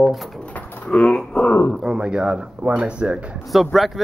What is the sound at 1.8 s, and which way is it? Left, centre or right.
Speech, centre.